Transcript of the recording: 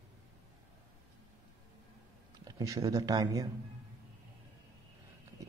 Let me show you the time here.